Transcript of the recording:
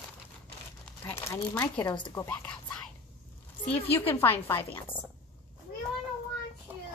All right, I need my kiddos to go back outside. See if you can find 5 ants. We want to watch you.